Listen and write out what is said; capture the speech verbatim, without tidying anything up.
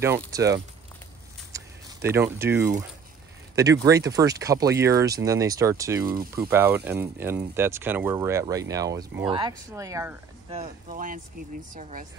Don't, uh, they don't do, they do great the first couple of years, and then they start to poop out, and, and that's kind of where we're at right now is more. Well, actually, our the, the landscaping service.